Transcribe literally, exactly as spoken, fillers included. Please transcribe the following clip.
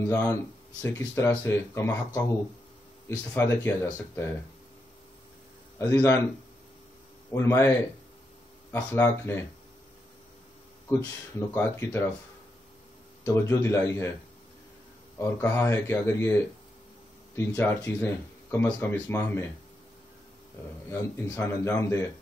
रमज़ान से किस तरह से कमा हक़्क़हू इस्तिफ़ादा किया जा सकता है। अज़ीज़ान, उलमाए अखलाक ने कुछ नुकात की तरफ तवज्जो दिलाई है और कहा है कि अगर ये तीन चार चीज़ें कम अज़ कम इस माह में इंसान अंजाम दे।